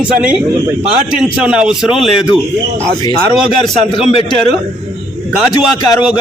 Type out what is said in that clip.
అని పాటించని అవసరం లేదు. ఆర్ఓ గారు సంతకం పెట్టారు, గాజువాక ఆర్ఓ.